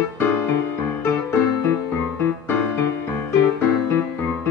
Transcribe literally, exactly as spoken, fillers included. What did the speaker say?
(no speech)